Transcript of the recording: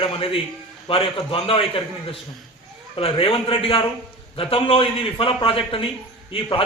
అనేది వారి యొక్క ద్వంద్వ వైఖరికి నిదర్శనం. అలా రేవంత్ రెడ్డి గారు గతంలో ఇది విఫల ప్రాజెక్ట్ అని, ఈ